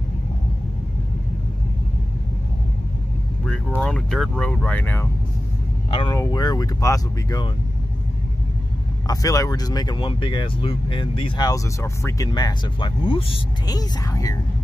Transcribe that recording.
We're on a dirt road right now. I don't know where we could possibly be going. I feel like we're just making one big ass loop, and these houses are freaking massive. Like, who stays out here?